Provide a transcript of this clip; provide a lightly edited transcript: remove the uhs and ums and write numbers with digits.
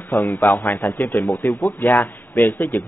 Phần vào hoàn thành chương trình mục tiêu quốc gia về xây dựng.